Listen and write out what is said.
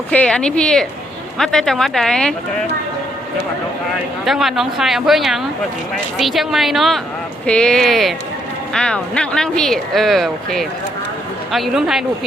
เค อันนี้พี่มาแต่จังหวัดไหน มาจากจังหวัดหนองคายครับ จังหวัดหนองคายอำเภอหยัง อำเภอศรีใหม่ครับ สีเชียงใหม่เนาะโอเค อ้าว นั่งนั่งพี่ เออ โอเค เอาอยู่ร่วมไทยรูปพี่.